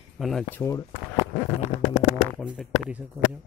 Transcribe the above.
આના છોડ માટે તમે અમારો કોન્ટેક્ટ કરી શકો છો.